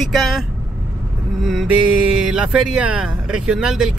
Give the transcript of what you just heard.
De la Feria Regional del